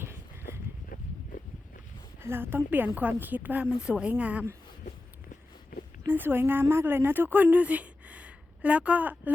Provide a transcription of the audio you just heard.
เราต้องเปลี่ยนความคิดว่ามันสวยงาม มันสวยงามมากเลยนะทุกคนดูสิ แล้วก็